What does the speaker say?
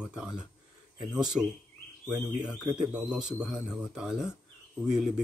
Wa Ta'ala. And also, when we are created by Allah Subhanahu Wa Ta'ala, we will be